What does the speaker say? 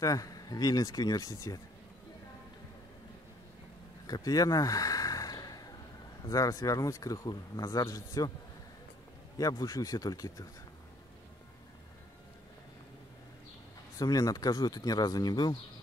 Это Віленскі універсітэт. Каб яна зараз вярнуць крыху назад жыццё, я б вучыўся толькі тут. Сумленна адкажу, я тут ні разу не быў.